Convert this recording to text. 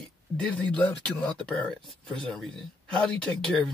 Disney loves killing off the pirates for some reason. How do you take care of